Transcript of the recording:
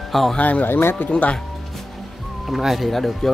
Hồ 27m của chúng ta hôm nay thì đã được vô.